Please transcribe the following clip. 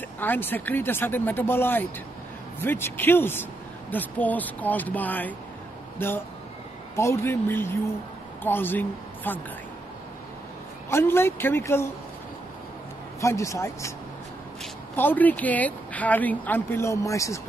And secrete a certain metabolite which kills the spores caused by the powdery mildew causing fungi. Unlike chemical fungicides, powdery care having Ampelomyces.